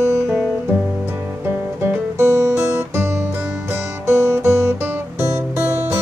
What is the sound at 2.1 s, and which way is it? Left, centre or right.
Guitar, right.